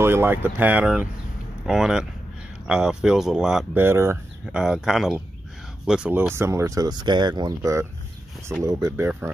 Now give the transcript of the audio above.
Really like the pattern on it. Feels a lot better. Kind of looks a little similar to the Scag one, but it's a little bit different.